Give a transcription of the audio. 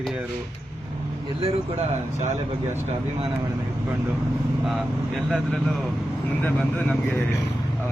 ಹಿರಿಯರು ಎಲ್ಲರೂ ಕೂಡ ಶಾಲೆ ಬಗ್ಗೆ ಅಷ್ಟು ಅಭಿಮಾನಗಳನ್ನು ಇಟ್ಕೊಂಡು ಎಲ್ಲದರಲ್ಲೂ ಮುಂದೆ ಬಂದು ನಮಗೆ.